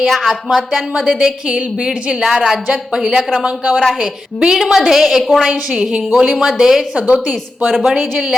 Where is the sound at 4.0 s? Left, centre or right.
Centre.